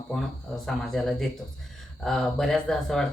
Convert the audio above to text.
आपण समाजाला देतोच. बऱ्याचदा असं वाटतं.